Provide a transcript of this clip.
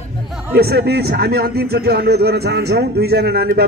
यसैबिच हामी अन्तिमचोटि अनुरोध गर्न चाहन्छौँ दुईजना नानी।